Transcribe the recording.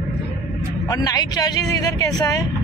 और night charges इधर कैसा है?